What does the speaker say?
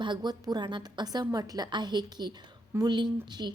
भागवत पुराणात असं म्हटलं आहे की मुलींची.